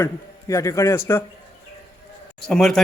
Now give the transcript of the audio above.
या ठिकाणी असतं. समर्थ.